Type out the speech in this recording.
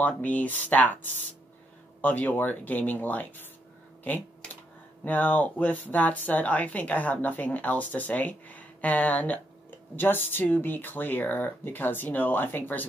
The stats of your gaming life. Okay? Now, with that said, I think I have nothing else to say. And just to be clear, because, you know, I think